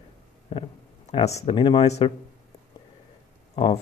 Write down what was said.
as the minimizer of